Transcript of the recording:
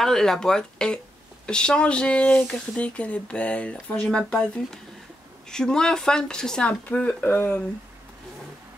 La boîte est changée, regardez qu'elle est belle. Enfin, j'ai même pas vu. Je suis moins fan parce que c'est un peu...